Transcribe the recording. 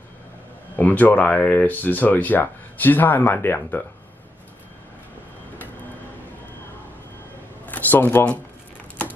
我们就来实测一下，其实它还蛮凉的。送风。